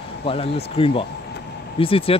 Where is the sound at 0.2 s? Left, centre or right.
Left.